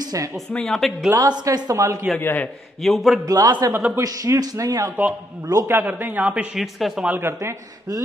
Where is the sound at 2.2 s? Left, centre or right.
Left.